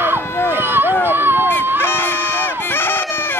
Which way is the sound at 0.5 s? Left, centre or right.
Right.